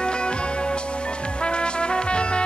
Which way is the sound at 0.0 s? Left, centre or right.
Left.